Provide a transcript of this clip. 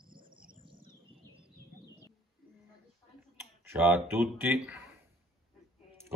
Ciao a tutti.